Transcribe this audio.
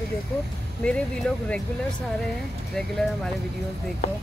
देखो मेरे vlog regulars आ रहे हैं, रेगुलर हमारे वीडियोस देखो।